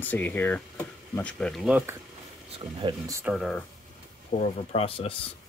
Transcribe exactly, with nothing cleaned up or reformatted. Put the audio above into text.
See here, much better look. Let's go ahead and start our pour over process.